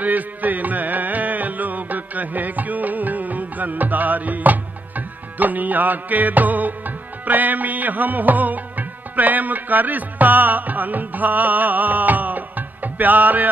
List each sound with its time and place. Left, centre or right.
0.0 s music: right